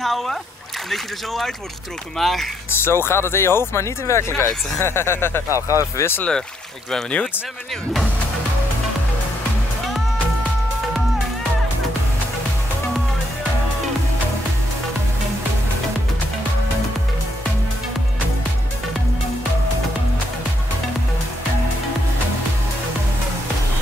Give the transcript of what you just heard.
Houden en dat je er zo uit wordt getrokken, maar... Zo gaat het in je hoofd, maar niet in werkelijkheid. Nou, gaan we even wisselen. Ik ben benieuwd. Ik ben benieuwd.